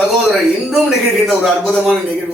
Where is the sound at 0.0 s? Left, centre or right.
Centre.